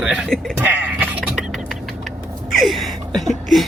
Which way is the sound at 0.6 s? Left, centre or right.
Right.